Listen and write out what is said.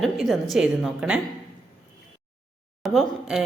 ഇതൊന്ന് ചെയ്ത് നോക്കണേ. അപ്പം.